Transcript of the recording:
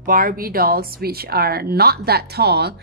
Barbie dolls which are not that tall.